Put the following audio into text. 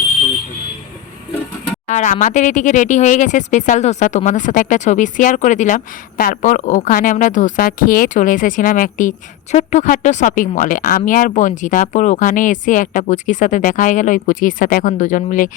আর আমাদের এদিকে রেডি হয়ে গেছে স্পেশাল ধোসা। তোমাদের সাথে একটা ছবি শেয়ার করে দিলাম। তারপর ওখানে আমরা ধোসা খেয়ে চলে এসেছিলাম একটি ছোট্টখাট্ট শপিং মলে, আমি আর বোনঝি। তারপর ওখানে এসে একটা পুচকির সাথে দেখা হয়ে গেল। ওই পুচকির সাথে এখন দুজন মিলে।